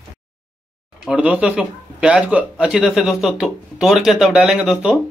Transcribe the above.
और दोस्तों इसको प्याज को अच्छी तरह से दोस्तों तोड़ के तब डालेंगे दोस्तों।